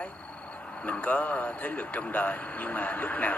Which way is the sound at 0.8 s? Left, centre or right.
Left.